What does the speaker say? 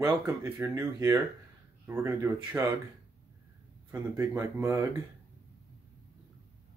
Welcome if you're new here, and we're going to do a chug from the Big Mike mug.